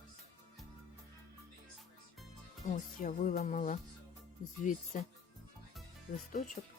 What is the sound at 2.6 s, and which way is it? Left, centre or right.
Speech, centre.